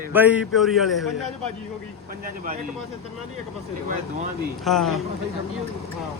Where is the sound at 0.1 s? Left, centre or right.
Centre.